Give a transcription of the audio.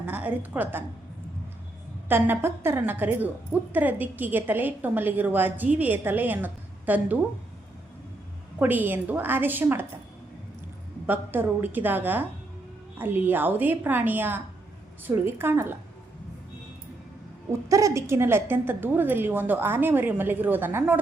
ಅರಿತುಕೊಳ್ತಾನೆ. ತನ್ನ ಭಕ್ತರನ್ನು ಕರೆದು ಉತ್ತರ ದಿಕ್ಕಿಗೆ ತಲೆಯಿಟ್ಟು ಮಲಗಿರುವ ಜೀವಿಯ ತಲೆಯನ್ನು ತಂದು ಕೊಡಿ ಎಂದು ಆದೇಶ ಮಾಡ್ತಾನೆ. ಭಕ್ತರು ಹುಡುಕಿದಾಗ ಅಲ್ಲಿ ಯಾವುದೇ ಪ್ರಾಣಿಯ ಸುಳಿವು ಕಾಣಲ್ಲ. ಉತ್ತರ ದಿಕ್ಕಿನಲ್ಲಿ ಅತ್ಯಂತ ದೂರದಲ್ಲಿ ಒಂದು ಆನೆ ಮರಿ ಮಲಗಿರುವುದನ್ನು.